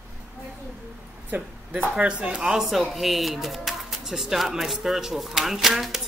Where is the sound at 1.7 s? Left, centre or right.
Right.